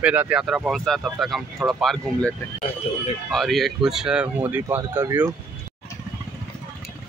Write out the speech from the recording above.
पे रथ यात्रा पहुंचता है तब तक हम थोड़ा पार्क घूम लेते हैं। और ये कुछ है मोदी पार्क का व्यू।